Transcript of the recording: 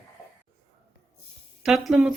Tatlımızı